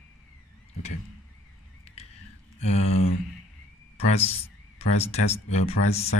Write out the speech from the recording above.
Okay. Press test. Press.